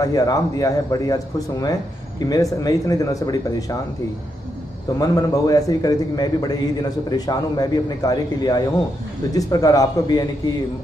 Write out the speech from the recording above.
ही आराम दिया है, बड़ी आज खुश हूँ मैं कि मैं इतने दिनों से बड़ी परेशान थी। तो मन मन बहू ऐसे ही करे थी कि मैं भी बड़े ही दिनों से परेशान हूँ, मैं भी अपने कार्य के लिए आया हूँ। तो जिस प्रकार आपको भी यानी कि।